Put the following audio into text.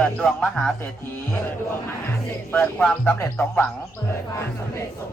ปิดดวงมหาเศรษฐี เปิดความสำเร็จสมหวัง